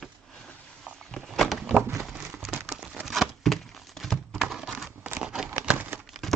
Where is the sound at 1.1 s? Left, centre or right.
Centre.